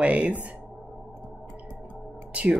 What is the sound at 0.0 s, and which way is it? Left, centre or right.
Speech, right.